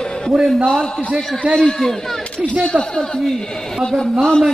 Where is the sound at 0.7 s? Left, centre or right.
Centre.